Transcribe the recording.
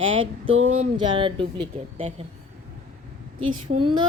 একদম যারা ডুপ্লিকেট। দেখেন কি সুন্দর।